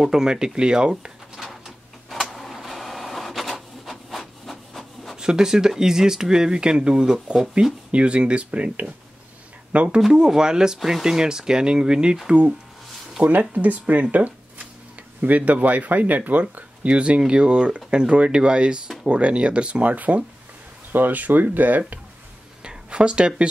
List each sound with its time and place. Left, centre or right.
0.0 s speech: centre
1.3 s a sound: centre
2.3 s printer: centre
4.1 s rub: centre
5.1 s speech: centre
10.1 s speech: centre
13.2 s speech: right
14.1 s a sound: right
15.2 s speech: right
22.6 s a sound: centre